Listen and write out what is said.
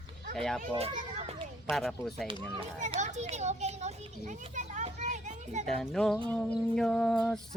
Kaya po, para po sa inyong lahat. No cheating, okay? No cheating. And you said upgrade. And you said Itanong nyo.